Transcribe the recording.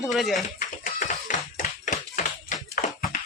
ধরে যায়।